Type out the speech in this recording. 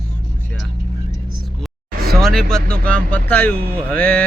શું છે આ? સોનીપતનું કામ પતાયું હવે.